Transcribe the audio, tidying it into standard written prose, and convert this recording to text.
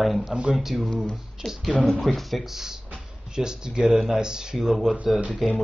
I'm going to just give him a quick fix, just to get a nice feel of what the game